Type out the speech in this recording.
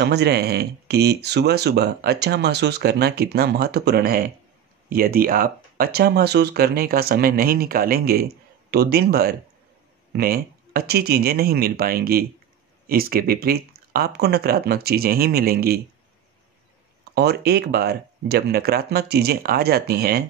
समझ रहे हैं कि सुबह सुबह अच्छा महसूस करना कितना महत्वपूर्ण है। यदि आप अच्छा महसूस करने का समय नहीं निकालेंगे तो दिन भर में अच्छी चीज़ें नहीं मिल पाएंगी। इसके विपरीत आपको नकारात्मक चीज़ें ही मिलेंगी। और एक बार जब नकारात्मक चीज़ें आ जाती हैं।